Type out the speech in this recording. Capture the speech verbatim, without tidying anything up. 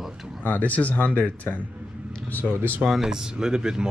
Ah, this is one hundred ten. So this one is a little bit more.